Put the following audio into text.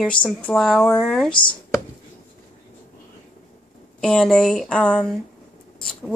Here's some flowers and a